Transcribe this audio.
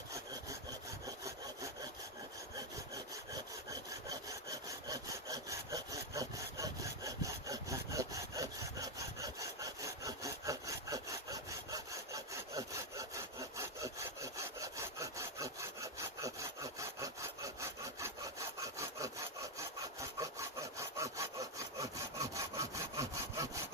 (no speech)